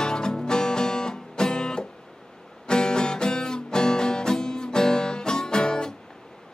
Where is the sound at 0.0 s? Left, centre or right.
Centre.